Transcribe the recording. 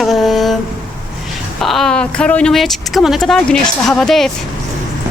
Aa, kar oynamaya çıktık ama ne kadar güneşli havada ev.